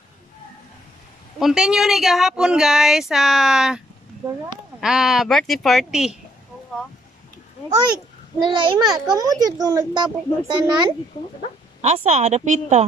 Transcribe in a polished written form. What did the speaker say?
Continue ni gahapon, guys, sa birthday party. Oy, nalaima, kamo jud tong nagtapok ng tanan. Asa dapita?